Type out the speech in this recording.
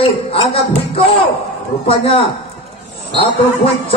Angkat Wiko, rupanya satu quick.